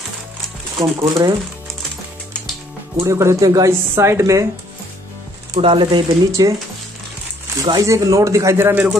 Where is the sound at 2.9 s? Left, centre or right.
Right.